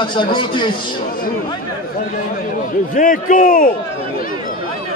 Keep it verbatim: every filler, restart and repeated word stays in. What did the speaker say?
Gutić. Žeko!